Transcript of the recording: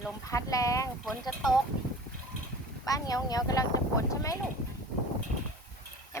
ลมพัดแรงฝนจะตก บ้านเงี้ยวเงี้ยวกำลังจะฝนใช่ไหมลูก ใช่